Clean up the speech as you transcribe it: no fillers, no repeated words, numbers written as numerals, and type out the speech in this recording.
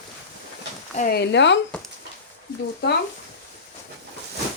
Еля. Дута.